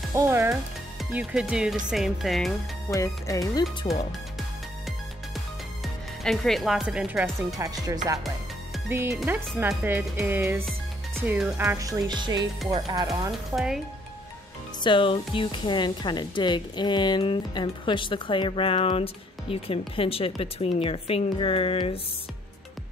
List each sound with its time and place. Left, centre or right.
0.1 s speech: centre
2.9 s speech: centre
6.2 s speech: centre
7.5 s speech: centre
14.8 s speech: centre